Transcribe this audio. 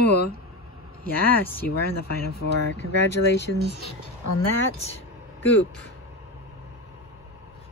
Yes, you were in the final four. Congratulations on that. Goop.